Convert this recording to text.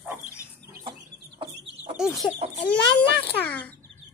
Lalaka.